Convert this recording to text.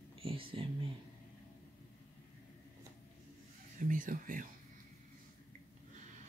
Y se me hizo feo.